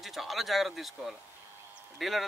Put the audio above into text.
చాలా జాగ్రత్త తీసుకోవాలి. డీలర్.